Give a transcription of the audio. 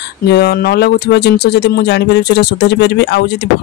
ନ ଲାଗୁଥିବା ଜିନିଷ ଯଦି ମୁଁ ଜାଣିପାରିବି, ସେଇଟା ସୁଧାରି ପାରିବି। ଆଉ ଯଦି।